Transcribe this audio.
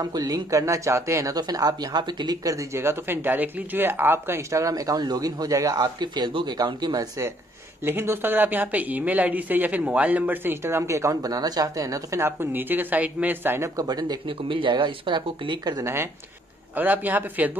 को लिंक करना चाहते हैं ना, तो फिर आप यहाँ पे क्लिक कर दीजिएगा। तो फिर डायरेक्टली जो है आपका Instagram account login हो जाएगा आपके फेसबुक अकाउंट की मदद से। लेकिन दोस्तों अगर आप यहाँ पे ईमेल आईडी से या फिर मोबाइल नंबर से इंस्टाग्राम के अकाउंट बनाना चाहते हैं ना, तो फिर आपको नीचे के साइड में साइन अप का बटन देखने को मिल जाएगा, इस पर आपको क्लिक कर देना है। अगर आप यहाँ पे फेसबुक